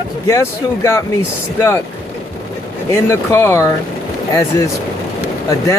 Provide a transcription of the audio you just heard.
Guess who got me stuck in the car as this a